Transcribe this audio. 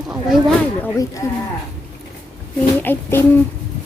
เอาไว้ไหว้หรือเอาไว้กิน มีไอติม